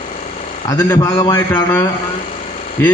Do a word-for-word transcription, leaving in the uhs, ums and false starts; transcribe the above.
അതിന്റെ ഭാഗമായിട്ടാണ്.